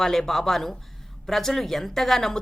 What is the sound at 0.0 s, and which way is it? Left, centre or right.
Speech, centre.